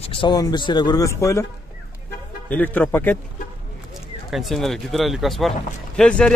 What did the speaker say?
Ички салонун бир сыйра көргөзүп коелу. Электропакет, кондиционер, гидравликасы бар. Тез.